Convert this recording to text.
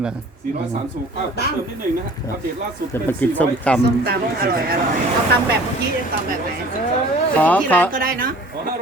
436อ้าวเพิ่มนิดหนึ่งนะฮะอัปเดตล่าสุด จะมากินส้มต ส้มตำอร่อยอร่อยเอาตำแบบเมื่อกี้ตำแบบไหน ขอ ที่ร้านก็ได้เนาะ อ๋อ